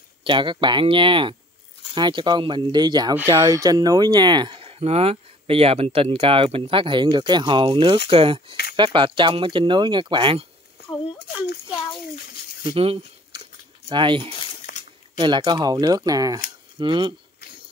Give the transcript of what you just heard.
Chào các bạn nha. Hai cha con mình đi dạo chơi trên núi nha. Nó bây giờ mình tình cờ mình phát hiện được cái hồ nước rất là trong ở trên núi nha các bạn. Hồ nước Năm Châu. Đây là cái hồ nước nè.